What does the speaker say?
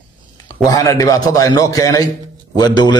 Waxaana dhibaatada inoo keenay waa dowlad.